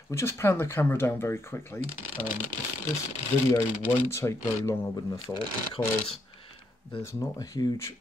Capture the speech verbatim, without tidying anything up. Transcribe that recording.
We'll just pan the camera down very quickly. Um, this, this video won't take very long, I wouldn't have thought, because there's not a huge